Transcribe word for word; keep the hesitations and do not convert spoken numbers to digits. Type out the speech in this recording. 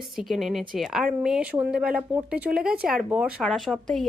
Chicken এনেছে। আর মেয়ে সন্ধেবেলা পড়তে চলে গেছে, আর বর সারা সপ্তাহে।